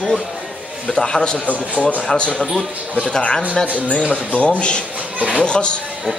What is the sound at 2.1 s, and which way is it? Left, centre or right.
A man's voice, left.